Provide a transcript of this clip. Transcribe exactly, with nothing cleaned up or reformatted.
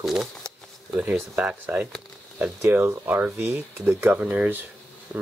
Cool. But here's the back side. I have Daryl's R V, the governor's.